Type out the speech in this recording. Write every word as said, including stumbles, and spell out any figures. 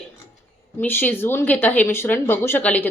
मी शिजवून घेत आहे मिश्रण, बघू शकाल इथे.